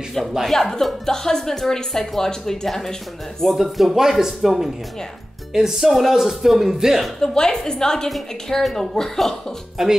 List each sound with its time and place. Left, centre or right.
0.5 s speech: centre
3.5 s speech: centre
7.2 s speech: centre
9.8 s speech: centre